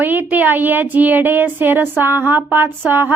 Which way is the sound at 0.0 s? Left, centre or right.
Right.